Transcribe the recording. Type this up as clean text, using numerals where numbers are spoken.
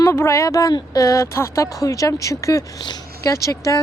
Ama buraya ben tahta koyacağım çünkü gerçekten.